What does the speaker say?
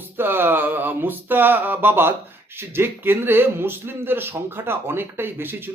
মুস্তাফাবাদ, যে কেন্দ্রে মুসলিমদের সংখ্যাটা অনেকটাই বেশি ছিল।